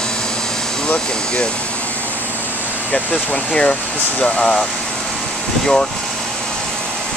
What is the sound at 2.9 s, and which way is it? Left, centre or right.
Speech, left.